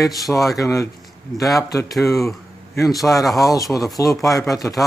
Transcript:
So I can adapt it to inside a house with a flue pipe at the top.